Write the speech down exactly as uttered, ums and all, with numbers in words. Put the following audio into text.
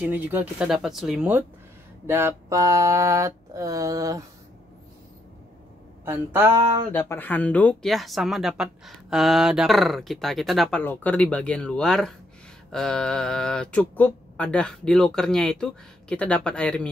Sini juga kita dapat selimut, dapat eh, bantal, dapat handuk ya, sama dapat eh, dapur kita. Kita dapat loker di bagian luar. Eh, cukup ada di lokernya itu kita dapat air minum.